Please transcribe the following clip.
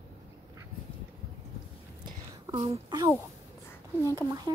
Ow! I yank on my hair.